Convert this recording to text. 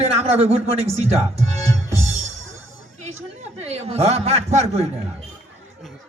আমরা কই good morning সিটা। এই জন্যই আপনার এই অবস্থা। হ্যাঁ, বাটপার কই না।